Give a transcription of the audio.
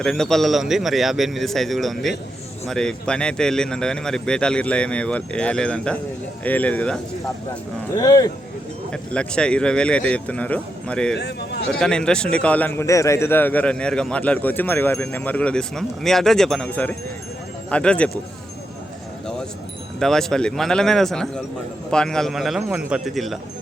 రెండు పళ్ళలో ఉంది. మరి 58 సైజు కూడా ఉంది. మరి పని అయితే వెళ్ళిందంట కానీ మరి బేటాలు ఇట్లా ఏమి వేయలేదంట, వేయలేదు కదా. 1,20,000 అయితే చెప్తున్నారు. మరి ఎవరికైనా ఇంట్రెస్ట్ ఉండి కావాలనుకుంటే రైతు దగ్గర నేరుగా మాట్లాడుకోవచ్చు. మరి వారి నెంబర్ కూడా తీసుకున్నాం. మీ అడ్రస్ చెప్పాను ఒకసారి, అడ్రస్ చెప్పు. దవాష్పల్లి మండలమే వస్తున్నా, పాన్గాల్ మండలం, వనపర్తి జిల్లా.